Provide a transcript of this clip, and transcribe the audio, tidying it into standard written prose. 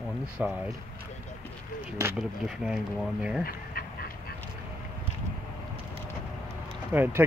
On the side. A little bit of a different angle on there. All right, take